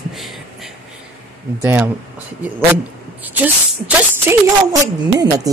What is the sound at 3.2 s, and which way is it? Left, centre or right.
Speech, centre.